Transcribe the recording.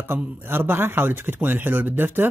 رقم 4، حاولوا تكتبون الحلول بالدفتر.